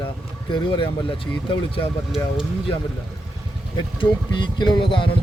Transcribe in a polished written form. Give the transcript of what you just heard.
തെറി പറയാൻ പറ്റില്ല, ചീത്ത വിളിച്ചാൻ പറ്റില്ല, ഒന്നും ചെയ്യാൻ പറ്റില്ല. ഏറ്റവും പീക്കിലുള്ള സാധനമാണ്.